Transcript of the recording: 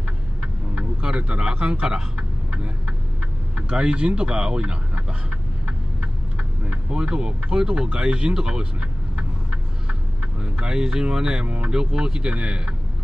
うん、浮かれたらあかんから。ね。外人とか多いな、なんか。ね、こういうとこ外人とか多いですね。外人はね、もう旅行来てね、